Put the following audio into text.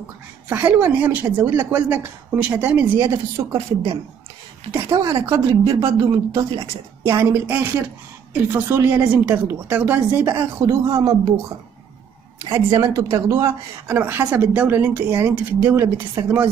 فحلوه ان هي مش هتزود لك وزنك ومش هتعمل زيادة في السكر في الدم. بتحتوي على قدر كبير برضه من مضادات الاكسدة. يعني من الآخر الفاصوليا لازم تاخدوها. تاخدوها إزاي بقى؟ خدوها مطبوخه عادي زي ما انتوا بتاخدوها، أنا حسب الدولة اللي انت يعني انت في الدولة بتستخدموها.